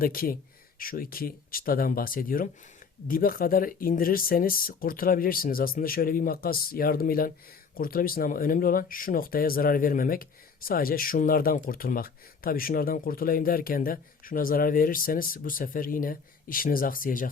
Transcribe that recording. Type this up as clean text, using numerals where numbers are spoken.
Şu iki çıtadan bahsediyorum. Dibe kadar indirirseniz kurtulabilirsiniz. Aslında şöyle bir makas yardımıyla kurtulabilirsiniz ama önemli olan şu noktaya zarar vermemek. Sadece şunlardan kurtulmak. Tabii şunlardan kurtulayım derken de şuna zarar verirseniz bu sefer yine işiniz aksayacak.